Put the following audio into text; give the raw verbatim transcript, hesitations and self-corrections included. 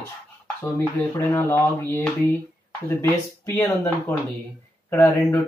So మీకు ఎప్పుడైనా log AB ఇది బేస్ పి అని ఉందనుకోండి, ఇక్కడ రెండు.